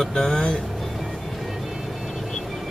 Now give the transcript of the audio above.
Đấy.